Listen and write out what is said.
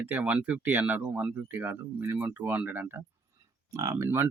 అయితే 150 అన్నారు. 150 కాదు, మినిమం 200 అంట. మినిమం.